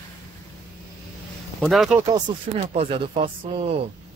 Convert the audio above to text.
Quando ela colocar o sulfilme, rapaziada, eu faço.